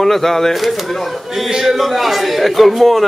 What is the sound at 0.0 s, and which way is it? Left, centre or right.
Speech, centre.